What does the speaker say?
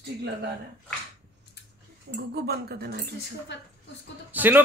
Lipstick लगा रहा है। गुग्गू बंद कर देना। उसको तो। सिनो।